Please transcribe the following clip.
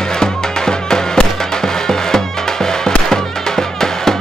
(no speech)